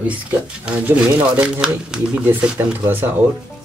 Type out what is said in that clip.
इसका जो main orange है ये भी दे सकते हैं हम थोड़ा सा और।